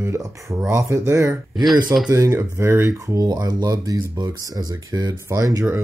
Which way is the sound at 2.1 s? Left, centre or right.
Right.